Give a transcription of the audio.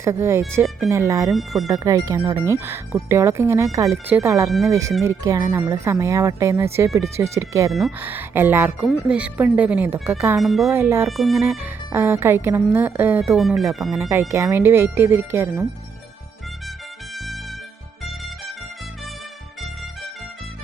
ഒക്കെ കഴിച്ച് പിന്നെ എല്ലാവരും ഫുഡൊക്കെ കഴിക്കാൻ തുടങ്ങി. കുട്ടികളൊക്കെ ഇങ്ങനെ കളിച്ച് തളർന്ന് വിശന്നിരിക്കുകയാണ്. നമ്മൾ സമയമാവട്ടെ എന്ന് വെച്ച് പിടിച്ചു വെച്ചിരിക്കുകയായിരുന്നു. എല്ലാവർക്കും വിശപ്പുണ്ട്. പിന്നെ ഇതൊക്കെ കാണുമ്പോൾ എല്ലാവർക്കും ഇങ്ങനെ കഴിക്കണം എന്ന് തോന്നുമല്ലോ. അപ്പം അങ്ങനെ കഴിക്കാൻ വേണ്ടി വെയിറ്റ് ചെയ്തിരിക്കുകയായിരുന്നു.